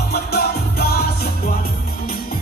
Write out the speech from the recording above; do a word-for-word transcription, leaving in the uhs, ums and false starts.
มันต้องปลาสักวัน